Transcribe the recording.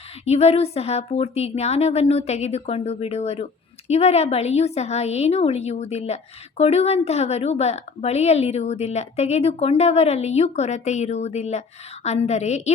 ಇವರು ಸಹ ಪೂರ್ತಿ ಜ್ಞಾನವನ್ನು ತೆಗೆದುಕೊಂಡು ಬಿಡುವರು. ಇವರ ಬಳಿಯೂ ಸಹ ಏನೂ ಉಳಿಯುವುದಿಲ್ಲ. ಕೊಡುವಂತಹವರು ಬಳಿಯಲ್ಲಿರುವುದಿಲ್ಲ, ತೆಗೆದುಕೊಂಡವರಲ್ಲಿಯೂ ಕೊರತೆ ಇರುವುದಿಲ್ಲ. ಅಂದರೆ.